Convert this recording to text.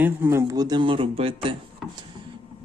Ми будемо робити.